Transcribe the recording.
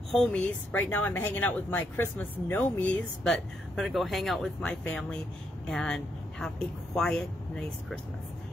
Homies. Right now I'm hanging out with my Christmas nomies, but I'm going to go hang out with my family and have a quiet, nice Christmas.